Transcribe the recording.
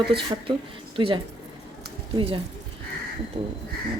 তো ছাড় তো, তুই যা, তুই যা। তো।